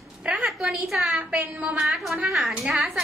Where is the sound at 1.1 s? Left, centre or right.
Right.